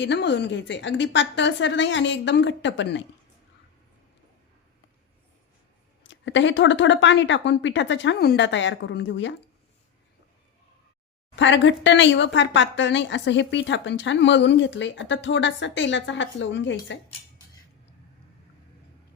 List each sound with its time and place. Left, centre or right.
0.0 s a woman's voice: left
6.1 s a woman's voice: left
11.3 s a woman's voice: left